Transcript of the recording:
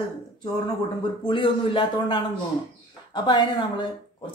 ചോറിന് കൂട്ടുമ്പോൾ ഒരു പുളിയൊന്നും ഇല്ലാത്തതുകൊണ്ടാണെന്ന് തോന്നുന്നു. അപ്പോൾ അതിന് നമ്മൾ കുറച്ച്